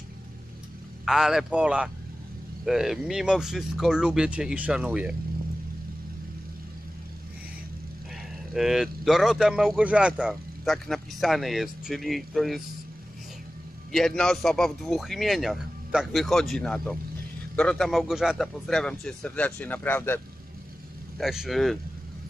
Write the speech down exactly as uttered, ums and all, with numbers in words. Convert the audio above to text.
Ale Pola, mimo wszystko lubię cię i szanuję. Dorota Małgorzata, tak napisane jest, czyli to jest jedna osoba w dwóch imieniach. Tak wychodzi na to. Dorota Małgorzata, pozdrawiam cię serdecznie, naprawdę. Też y,